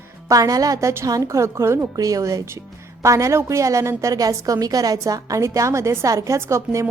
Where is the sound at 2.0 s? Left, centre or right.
Right.